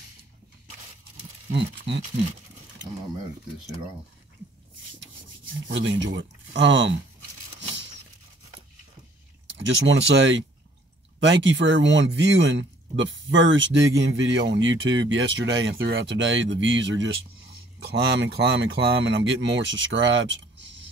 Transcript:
I'm not mad at this at all. Really enjoy it. Just want to say thank you for everyone viewing the first Dig In video on YouTube yesterday and throughout today. The views are just climbing, climbing, climbing. I'm getting more subscribes.